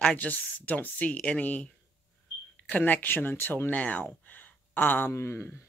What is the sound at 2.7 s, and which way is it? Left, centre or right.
Speech, left.